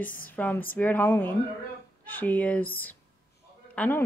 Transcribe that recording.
She's from Spirit Halloween. She is, I don't